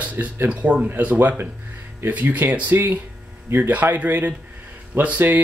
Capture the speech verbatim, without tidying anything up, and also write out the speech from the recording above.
Is important as a weapon. If you can't see, you're dehydrated. Let's say